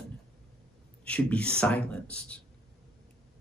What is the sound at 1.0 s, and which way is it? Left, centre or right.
Speech, centre.